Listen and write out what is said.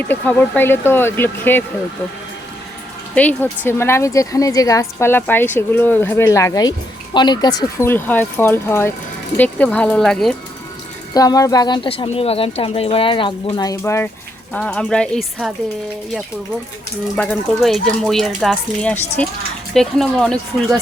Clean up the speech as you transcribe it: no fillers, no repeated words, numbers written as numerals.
খবর পাইলে তো এগুলো খেয়ে ফেলতো। এই হচ্ছে, মানে আমি যেখানে যে গাছপালা পাই সেগুলো এভাবে লাগাই। অনেক গাছে ফুল হয়, ফল হয়, দেখতে ভালো লাগে। তো আমার বাগানটা, সামনের বাগানটা আমরা এবার আর রাখবো না। এবার আমরা এই ছাদে ইয়া করব, বাগান করব। এই যে মইয়ের গাছ নিয়ে আসছি, তো এখানে আমরা অনেক ফুল গাছ।